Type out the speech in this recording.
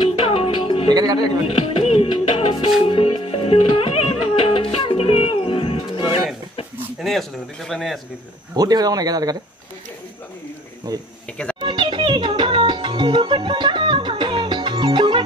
একে জেগাতে ৰাখিব। এনেই আছো দেখোন, তেতিয়াৰ পৰা এনেই আছো। বহুত দেৰি হৈ যাব ন একে জেগাতে নেকি?